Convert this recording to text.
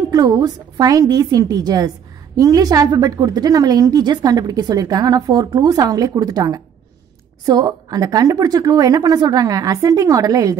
Clues, find these integers. English alphabet கொடுத்துட்டு நம்மள integers கண்டுபிடிக்க சொல்லியிருக்காங்க. ஆனால் 4 க்ளூஸ் அவங்களே கொடுத்துட்டாங்க. ஸோ அந்த கண்டுபிடிச்ச க்ளூ என்ன பண்ண சொல்கிறாங்க? அசெண்டிங் ஆர்டரில் எழுத.